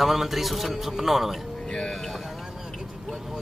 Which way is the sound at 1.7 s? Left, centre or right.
Left.